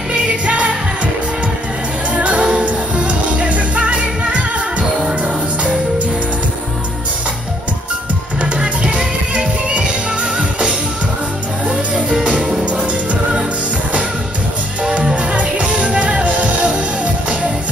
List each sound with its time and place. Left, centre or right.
0.1 s music: right
2.0 s music: right
8.4 s music: right
12.6 s music: right
14.8 s music: right